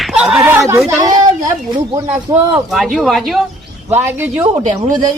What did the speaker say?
આ જોઈ તમે? સાહેબ, ભૂડું ફોડ નાખશો. વાજ્યું વાજ્યું. વાગ્યું જેવું ઢેમણું થઈ.